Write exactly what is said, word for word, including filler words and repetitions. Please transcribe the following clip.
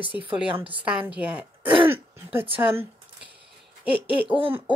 Fully understand yet, but um, it, it al-